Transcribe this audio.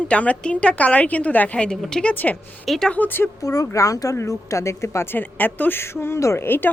আমরা তিনটা কালার কিন্তু দেখাই দেবো, ঠিক আছে? এটা হচ্ছে পুরো গ্রাউন্ডটার লুকটা দেখতে পাচ্ছেন, এত সুন্দর। এটা।